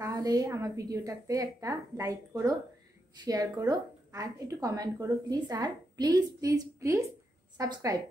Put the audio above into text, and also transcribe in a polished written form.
তাহলে আমার ভিডিওটাতে একটা লাইক করো, শেয়ার করো, আর একটু কমেন্ট করো please. R please please please subscribe.